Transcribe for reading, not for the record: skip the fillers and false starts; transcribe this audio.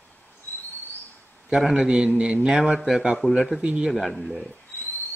කරන්න තියෙන්නේ නැවත කකුලට සිහිය ගන්න.